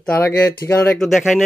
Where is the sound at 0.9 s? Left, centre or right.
Centre.